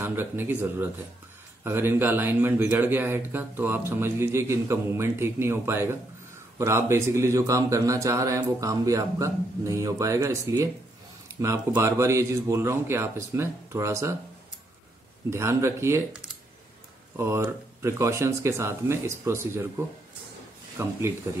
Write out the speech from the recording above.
रखने की ज़रूरत है। अगर इनका अलाइनमेंट बिगड़ गया हेड का तो आप समझ लीजिए कि इनका मूवमेंट ठीक नहीं हो पाएगा और आप बेसिकली जो काम करना चाह रहे हैं वो काम भी आपका नहीं हो पाएगा। इसलिए मैं आपको बार बार ये चीज़ बोल रहा हूँ कि आप इसमें थोड़ा सा ध्यान रखिए और प्रिकॉशंस के साथ में इस प्रोसीजर को कंप्लीट करिए।